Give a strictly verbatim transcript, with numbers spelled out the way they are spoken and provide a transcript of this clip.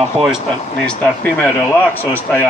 Pois niistä pimeyden laaksoista. Ja